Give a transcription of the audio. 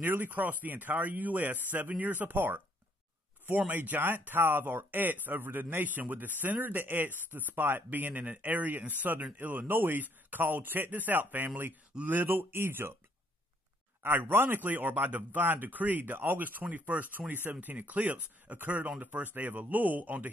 Nearly cross the entire U.S. 7 years apart, form a giant tav or X over the nation, with the center of the X, the spot being in an area in southern Illinois called, check this out family, Little Egypt. Ironically, or by divine decree, the August 21st, 2017 eclipse occurred on the first day of Elul on the